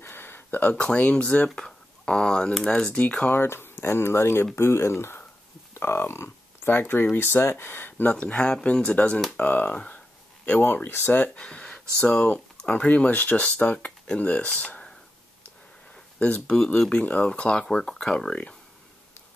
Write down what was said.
The Acclaim zip on an SD card and letting it boot and factory reset. Nothing happens. It doesn't, it won't reset. So I'm pretty much just stuck in this boot looping of Clockwork Recovery.